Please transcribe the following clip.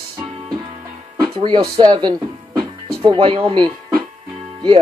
307. It's for Wyoming. Yeah.